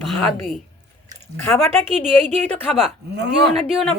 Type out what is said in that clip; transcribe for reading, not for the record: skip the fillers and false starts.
ভাবি খাবারটা কি দিয়ে, এই দিয়েই তো খাবা, দিও না দিও না।